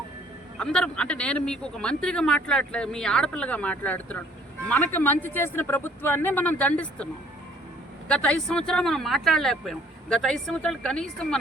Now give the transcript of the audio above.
అందరం అంటే నేను మీకు ఒక మంత్రిగా మాట్లాడట్లేదు, మీ ఆడపిల్లగా మాట్లాడుతున్నాను. మనకు మంచి చేసిన ప్రభుత్వాన్నే మనం దండిస్తున్నాం. గత 5 సంవత్సరాలు మనం మాట్లాడలేకపోయాం. గత 5 సంవత్సరాలు కనీసం మన